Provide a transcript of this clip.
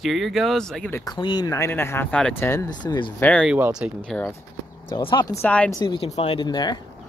Exterior goes, I give it a clean 9.5 out of 10. This thing is very well taken care of. So let's hop inside and see what we can find in there.